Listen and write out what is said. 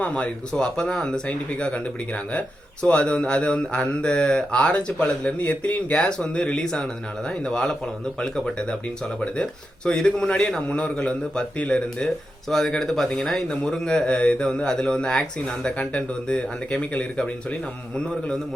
மாறி இருக்கு. ஸோ அப்பதான் அந்த சயின்டிஃபிக்காக கண்டுபிடிக்கிறாங்க. ஸோ அது வந்து அந்த ஆரஞ்சு பழத்துலேருந்து எத்திலீன் கேஸ் வந்து ரிலீஸ் ஆனதுனால தான் இந்த வாழைப்பழம் வந்து பழுக்கப்பட்டது அப்படின்னு சொல்லப்படுது. ஸோ இதுக்கு முன்னாடியே நம்ம முன்னோர்கள் வந்து பத்தியிலிருந்து, ஸோ அதுக்கடுத்து பார்த்தீங்கன்னா இந்த முருங்கை இதை வந்து அதில் வந்து ஆக்சின் அந்த கண்டென்ட் வந்து அந்த கெமிக்கல் இருக்குது அப்படின்னு சொல்லி நம்ம முன்னோர்கள் வந்து.